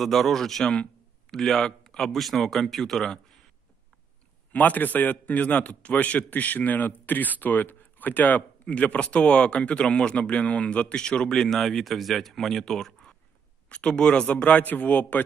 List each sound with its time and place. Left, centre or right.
0.0 s speech: centre
4.5 s a man's voice: left; by 13.1 s centre
13.7 s a man's voice: centre